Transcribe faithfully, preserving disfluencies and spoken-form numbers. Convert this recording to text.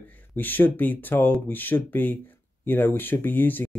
We should be told, we should be, you know, we should be using